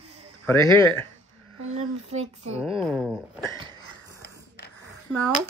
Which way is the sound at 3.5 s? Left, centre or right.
Centre.